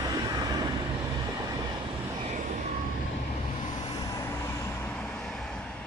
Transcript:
(no speech)